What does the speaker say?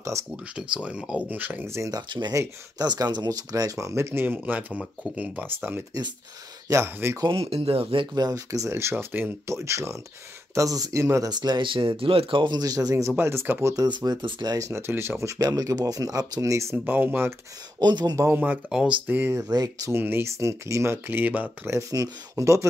Das gute Stück so im Augenschein gesehen, dachte ich mir, hey, das Ganze musst du gleich mal mitnehmen und einfach mal gucken, was damit ist. Ja, willkommen in der Wegwerfgesellschaft in Deutschland. Das ist immer das Gleiche. Die Leute kaufen sich das Ding, sobald es kaputt ist, wird es gleich natürlich auf den Sperrmüll geworfen, ab zum nächsten Baumarkt und vom Baumarkt aus direkt zum nächsten Klimakleber treffen und dort wird